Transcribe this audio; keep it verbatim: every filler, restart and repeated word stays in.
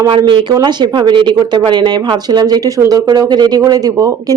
আমার মেয়েকেও না সেভাবে রেডি করতে পারি নাই। ভাবছিলাম যে একটু সুন্দর করে ওকে রেডি করে দিব, কিন্তু।